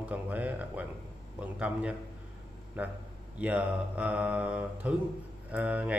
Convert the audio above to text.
Cần phải bận tâm nha. Nè, giờ thứ ngày.